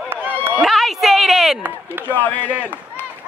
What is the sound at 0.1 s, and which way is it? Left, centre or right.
Run, right.